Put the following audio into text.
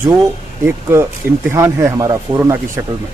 जो एक इम्तिहान है हमारा कोरोना की शक्ल में।